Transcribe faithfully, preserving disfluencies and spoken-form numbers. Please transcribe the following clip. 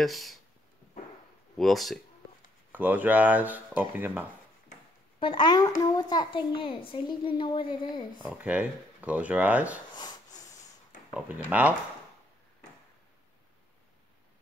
This, we'll see. Close your eyes, open your mouth. But I don't know what that thing is. I need to know what it is. Okay, close your eyes, open your mouth.